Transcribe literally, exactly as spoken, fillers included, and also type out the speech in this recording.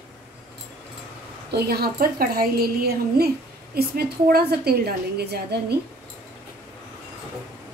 तो यहाँ पर कढ़ाई ले ली है हमने, इसमें थोड़ा सा तेल डालेंगे, ज़्यादा नहीं।